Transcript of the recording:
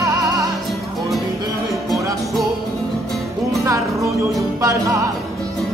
Olvidé mi corazón, un arroyo y un palmar.